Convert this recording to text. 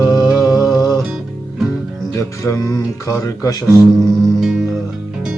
Deprem kargaşasında.